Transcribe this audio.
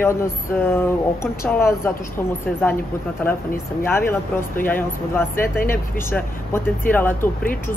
Odnos okončala zato što mu se zadnji put na telefon nisam javila, prosto ja i on smo dva sveta i ne bih više potencirala tu priču.